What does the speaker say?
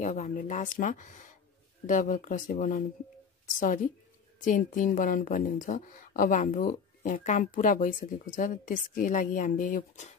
अब हामीले लास्टमा डबल क्रोसे बनाउनु, सरी, चेन 3 बनाउनु पर्ने हुन्छ। अब हाम्रो यहाँ काम पुरा भइसकेको छ। त्यसकै लागि हामीले यो।